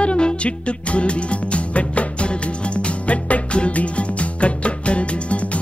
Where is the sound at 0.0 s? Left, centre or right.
Left.